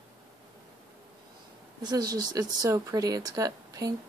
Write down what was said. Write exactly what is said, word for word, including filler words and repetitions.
This is just, it's so pretty. It's got pink